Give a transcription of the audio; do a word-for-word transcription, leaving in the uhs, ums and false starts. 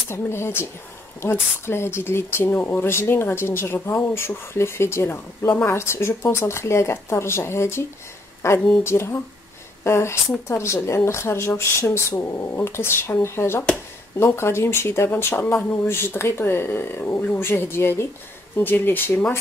نستعمل هادي، هاد السقله هادي ديال اليدين ورجلين، غادي نجربها ونشوف l'effet ديالها. ولا ما عرفت، je pense نخليها كاع ترجع هادي عاد نديرها. آه، حسن ترجع لأن خارجه والشمس ونقيس شحال من حاجة. donc غادي نمشي دابا ان شاء الله نوجد غير الوجه ديالي، ندير ليه شي ماسك.